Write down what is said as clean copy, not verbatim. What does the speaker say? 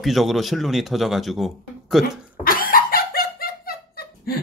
엽기적으로 실눈이 터져가지고 끝.